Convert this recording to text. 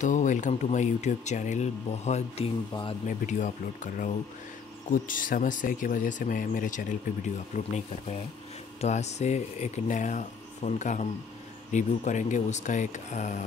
तो welcome to my YouTube channel. बहुत दिन बाद मैं वीडियो अपलोड कर रहा हूँ। कुछ समस्या की वजह से मैं मेरे चैनल पे वीडियो अपलोड नहीं कर पाया। तो आज से एक नया फ़ोन का हम रिव्यू करेंगे, उसका एक।